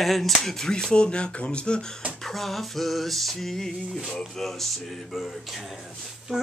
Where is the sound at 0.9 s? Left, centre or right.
Left.